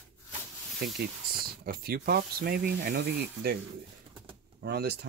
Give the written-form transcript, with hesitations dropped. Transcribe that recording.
I think it's a few pops, maybe. I know they're around this time.